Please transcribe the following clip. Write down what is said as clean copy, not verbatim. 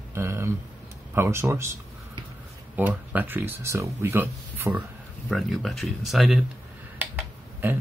power source or batteries. So we got 4 brand new batteries inside it, and